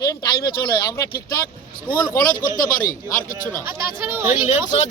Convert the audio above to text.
Train টাইমে চলে, আমরা ঠিকঠাক স্কুল কলেজ করতে পারি, আর কিচ্ছু না। আর তাছাড়াও অনেক লেট।